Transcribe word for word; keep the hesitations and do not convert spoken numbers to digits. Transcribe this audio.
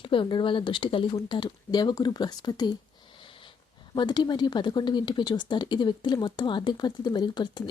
ఉండడం వల్ల దృష్టి కలిగి ఉంటారు. దేవగురు బృహస్పతి మొదటి మరియు పదకొండవ ఇంటిపై చూస్తారు. ఇది వ్యక్తుల మొత్తం ఆర్థిక పరిస్థితి మెరుగుపరుస్తుంది.